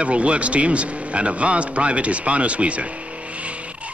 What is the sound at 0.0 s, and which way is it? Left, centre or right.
A man's voice, right.